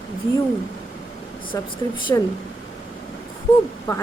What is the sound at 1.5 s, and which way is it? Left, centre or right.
Speech, centre.